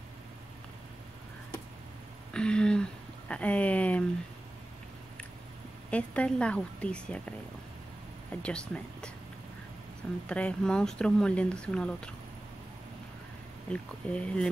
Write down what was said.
Esta es la justicia, creo. Adjustment. Son tres monstruos mordiéndose uno al otro. El